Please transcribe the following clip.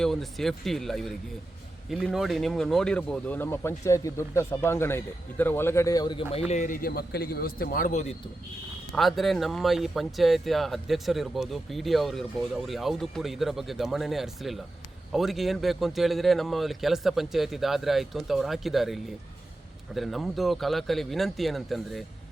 ಒಂದು ಸೇಫ್ಟಿ ಇಲ್ಲ ಇವರಿಗೆ. ಇಲ್ಲಿ ನೋಡಿ, ನಿಮ್ಗೆ ನೋಡಿರ್ಬೋದು, ನಮ್ಮ ಪಂಚಾಯತಿ ದೊಡ್ಡ ಸಭಾಂಗಣ ಇದೆ. ಇದರ ಒಳಗಡೆ ಅವರಿಗೆ ಮಹಿಳೆಯರಿಗೆ, ಮಕ್ಕಳಿಗೆ ವ್ಯವಸ್ಥೆ ಮಾಡ್ಬೋದಿತ್ತು. ಆದರೆ ನಮ್ಮ ಈ ಪಂಚಾಯತಿಯ ಅಧ್ಯಕ್ಷರು ಇರ್ಬೋದು, PDO ಅವರು ಇರ್ಬೋದು, ಅವರು ಯಾವುದು ಕೂಡ ಇದರ ಬಗ್ಗೆ ಗಮನನೇ ಹರಿಸಲಿಲ್ಲ. ಅವರಿಗೆ ಏನು ಬೇಕು ಅಂತ ಹೇಳಿದರೆ, ನಮ್ಮ ಕೆಲಸ ಪಂಚಾಯತಿದಾದರೆ ಆಯಿತು ಅಂತ ಅವ್ರು ಹಾಕಿದ್ದಾರೆ ಇಲ್ಲಿ. ಆದರೆ ನಮ್ಮದು ಕಳಕಳಿ ವಿನಂತಿ ಏನಂತಂದರೆ.